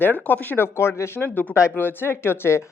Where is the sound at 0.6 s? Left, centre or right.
Left.